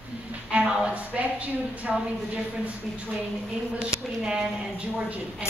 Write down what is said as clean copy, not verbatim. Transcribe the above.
And I'll expect you to tell me the difference between English Queen Anne and Georgian. And